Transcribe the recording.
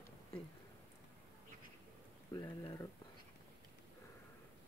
Ayan. Lalaro.